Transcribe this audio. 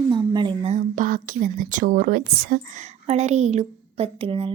നമ്മളിന്ന് ബാക്കി വന്ന ചോറ് വെച്ച് വളരെ എളുപ്പത്തിൽ നല്ല.